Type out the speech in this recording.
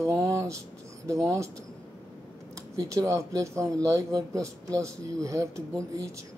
Advanced feature of platform like WordPress Plus, you have to build each.